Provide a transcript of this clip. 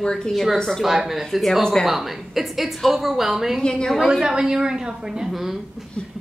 She Working at the store. worked for 5 minutes. It's Yeah, it was bad. overwhelming. It's overwhelming. You know Oh, was that when you were in California? Mm-hmm.